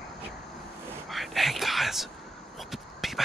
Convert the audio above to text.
Alright, hey guys, we'll be back.